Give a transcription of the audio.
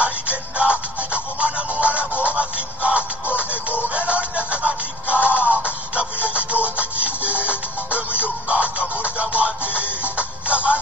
Aligenda kitufu mwana muwala gw'obasinga gondeko belondeze matikka nafuye kitonzitidde bwe muyomba kamudda mwate.